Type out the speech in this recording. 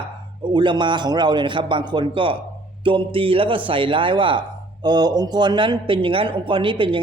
อุลามาของเราเนี่ยนะครับ บางคนก็โจมตีแล้วก็ใส่ร้ายว่า องค์กรนั้นเป็นอย่างนั้นองค์กรนี้เป็นอย่าง